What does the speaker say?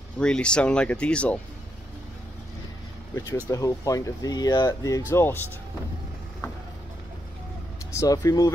Really sound like a diesel, which was the whole point of the exhaust. So if we move